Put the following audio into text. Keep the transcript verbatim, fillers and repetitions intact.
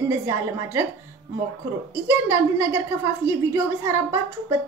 እንደዚህ አለማድረግ ሞክሩ። እያንዳንዱ ነገር ከፋፍዬ ቪዲዮ ብሰራባችሁ።